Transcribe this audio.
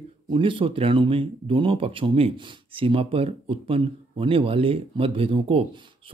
1993 में दोनों पक्षों में सीमा पर उत्पन्न होने वाले मतभेदों को।